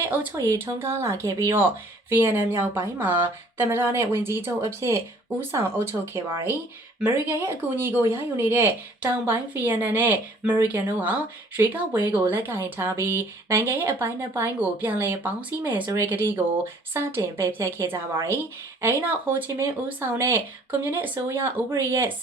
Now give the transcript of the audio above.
အုပ်ချုပ်ရေးထွန်းကားလာခဲ့ပြီးတော့ ဗီယက်နမ်မြောက်ပိုင်းမှာသမ္မတနဲ့ဝန်ကြီးချုပ်အဖြစ်ဦးဆောင်အုပ်ချုပ်ခဲ့ပါတယ်။အမေရိကန်ရဲ့အကူအညီကိုရယူနေတဲ့တောင်ပိုင်းဗီယက်နမ်နဲ့အမေရိကန်တို့ဟာရွေးကောက်ပွဲကိုလက်ကိုင်ထားပြီးနိုင်ငံရဲ့အပိုင်းနှစ်ပိုင်းကိုပြန်လည်ပေါင်းစည်းမယ်ဆိုတဲ့ကတိကိုစတင်ပယ်ဖျက်ခဲ့ကြပါတယ်။အဲဒီနောက်ဟိုချီမင်းဦးဆောင်တဲ့ကွန်မြူနစ်အစိုးရဥပဒေရဲ့